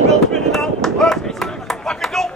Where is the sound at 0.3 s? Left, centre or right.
Centre.